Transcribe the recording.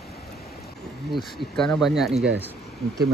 Ush, ikan banyak ni guys. Mungkin.